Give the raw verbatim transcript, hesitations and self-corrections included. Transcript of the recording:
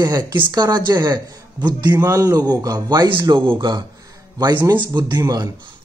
है। किसका राज्य है? बुद्धिमान लोगों का, वाइज लोगों का। वाइज मीन्स बुद्धिमान।